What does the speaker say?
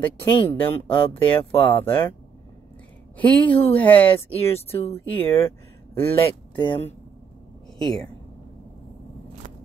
The kingdom of their Father. He who has ears to hear, let them hear.